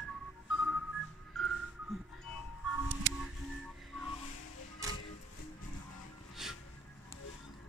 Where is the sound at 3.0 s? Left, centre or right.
Right.